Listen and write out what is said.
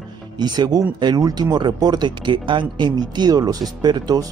Y según el último reporte que han emitido los expertos,